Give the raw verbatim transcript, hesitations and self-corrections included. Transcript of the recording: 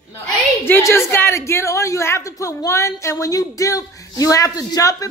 No, I You just gotta get on. You have to put one, and when you dip, you have to jump it.